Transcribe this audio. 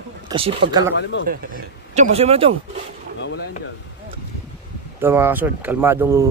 Kasi pagkalak... Chong, pasuyo mo na, Chong. Wala yan dyan. Ito mga kasword, kalmadong.